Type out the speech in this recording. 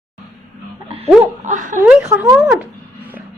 อู้อุ้ยขอโทษ